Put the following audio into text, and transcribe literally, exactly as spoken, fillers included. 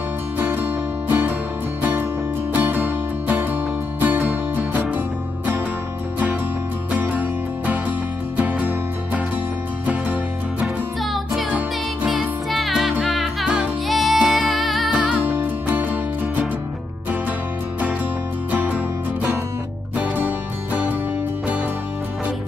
Don't you think it's time? Yeah.